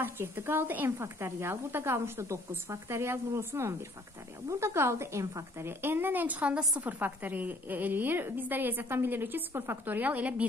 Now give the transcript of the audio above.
Getdi. Qaldı n faktorial. Burada qalmışdı 9 faktorial, vurulsun 11 faktorial. Burada qaldı n faktorial. N-dən n çıxanda 0 faktorial eləyir. Biz də riyaziyyatdan bilirik ki, 0 faktorial elə 1.